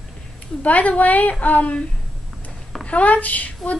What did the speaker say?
By the way, how much would